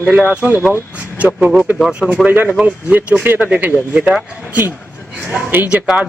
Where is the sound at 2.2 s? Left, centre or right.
Right.